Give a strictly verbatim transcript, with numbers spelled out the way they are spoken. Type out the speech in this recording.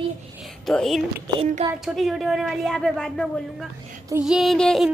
तो इन इनका छोटी छोटी होने वाली है, यहाँ पे बाद में बोलूँगा। तो ये इन्हें इन।